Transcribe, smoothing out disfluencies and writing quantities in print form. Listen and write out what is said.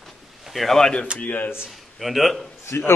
Here, how about I do it for you guys? You want to do it?